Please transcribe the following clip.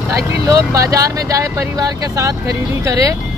ताकि लोग बाजार में जाए, परिवार के साथ खरीदी करें।